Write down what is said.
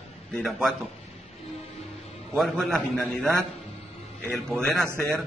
De Irapuato. ¿Cuál fue la finalidad? El poder hacer